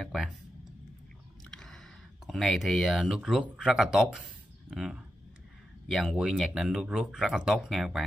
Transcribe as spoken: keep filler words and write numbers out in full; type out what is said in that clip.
Các bạn. Con này thì nước rút rất là tốt, dàn quy nhạc nên nước rút rất là tốt nha các bạn.